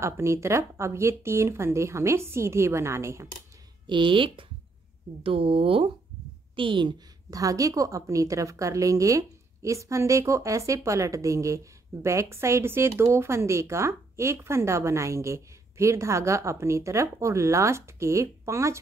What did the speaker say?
अपनी तरफ। अब ये 3 फंदे हमें सीधे बनाने हैं। 1, 2, 3। धागे को अपनी तरफ कर लेंगे, इस फंदे को ऐसे पलट देंगे, बैक साइड से 2 फंदे का एक फंदा बनाएंगे, फिर धागा अपनी तरफ और लास्ट के 5।